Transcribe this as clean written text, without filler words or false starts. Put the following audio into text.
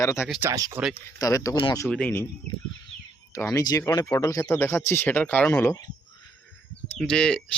যারা থাকে চাষ করে তাদের তো কোনো অসুবিধাই নেই। তো আমি যে কারণে পটল ক্ষেতটা দেখাচ্ছি সেটার কারণ হলো যে